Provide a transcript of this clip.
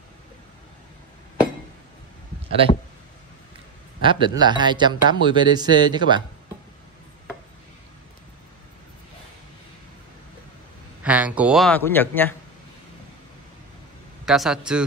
Ở đây áp đỉnh là 280 VDC nha các bạn. Hàng của Nhật nha. Kasatsu.